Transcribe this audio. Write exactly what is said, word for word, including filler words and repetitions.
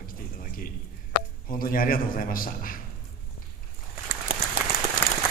来ていただき本当にありがとうございました。